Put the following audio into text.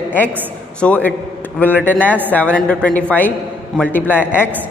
X, so it will written as 725 multiply x.